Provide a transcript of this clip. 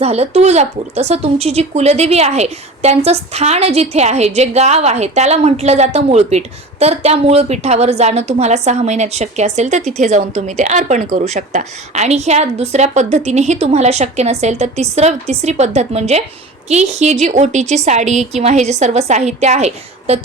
झालं तुळजापूर. तसं तुमची जी कुलदेवी आहे त्यांचं स्थान जिथे आहे, जे गाव आहे त्याला म्हटलं जातं मूळपीठ. तर त्या मूळपीठावर जाणं तुम्हाला 6 महिन्यात शक्य असेल तर तिथे जाऊन तुम्ही ते अर्पण करू शकता. आणि ह्या दुसऱ्या पद्धतीनेही तुम्हाला शक्य नसेल तर तिसरी पद्धत म्हणजे की ही जी ओटीची साडी किंवा हे जे सर्व साहित्य आहे तर.